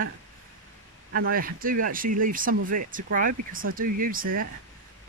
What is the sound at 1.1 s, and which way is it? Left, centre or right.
Speech, right.